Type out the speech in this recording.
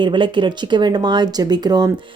நீர் விலக்கி ரட்சிக்க வேண்டுமாய் ஜெபிக்கிறோம்.